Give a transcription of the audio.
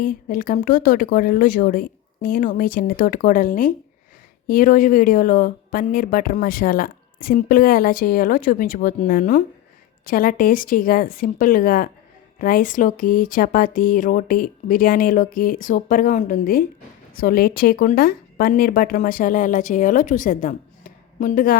Welcome to తోటికోడళ్ళు జోడి. నేను మీ చిన్న తోటికోడల్ని. ఈరోజు వీడియోలో పన్నీర్ బటర్ మసాలా సింపుల్గా ఎలా చేయాలో చూపించబోతున్నాను. చాలా టేస్టీగా, సింపుల్గా రైస్లోకి, చపాతీ, రోటీ, బిర్యానీలోకి సూపర్గా ఉంటుంది. సో లేట్ చేయకుండా పన్నీర్ బటర్ మసాలా ఎలా చేయాలో చూసేద్దాం. ముందుగా